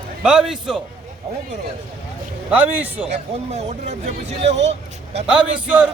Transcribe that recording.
2200. શું કરો? 2200. ફોનમાં ઓર્ડર આપજે પછી લેવો. 2200.